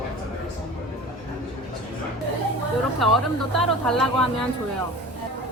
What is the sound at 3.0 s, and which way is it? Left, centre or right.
Speech, centre.